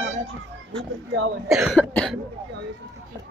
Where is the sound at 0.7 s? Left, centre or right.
Right.